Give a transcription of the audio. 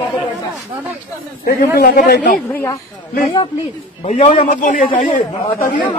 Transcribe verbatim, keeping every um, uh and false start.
Take him to lockup right now. Please भैया, भैया please. भैया भैया मत बोलिए, जाइए माता जी।